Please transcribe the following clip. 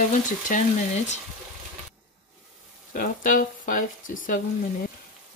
7 to 10 minutes. So after 5 to 7 minutes.